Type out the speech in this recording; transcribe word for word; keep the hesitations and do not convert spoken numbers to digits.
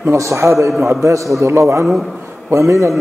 من الصحابة ابن عباس رضي الله عنه، ومن.